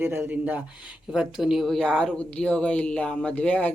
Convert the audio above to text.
ಇರೋದ್ರಿಂದ ಇವತ್ತು ನೀವು ಯಾರು ಉದ್ಯೋಗ ಇಲ್ಲ, ಮದುವೆ.